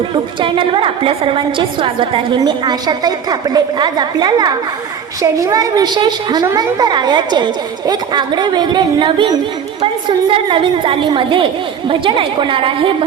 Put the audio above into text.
YouTube चॅनलवर आपल्या सर्वांचे स्वागत आहे. मी आशाताई थापडे. आज आपल्याला शनिवार विशेष हनुमंतरायाचे एक आगळे वेगळे नवीन पण सुंदर नवीन चालीमध्ये भजन ऐकवणार आहे.